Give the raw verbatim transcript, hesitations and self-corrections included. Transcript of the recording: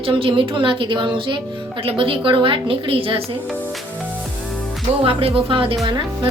ચમચી મીઠું નાખી દેવાનું છે, એટલે બધી કડવાટ નીકળી જશે. બહુ આપણે બફાવા દેવાના.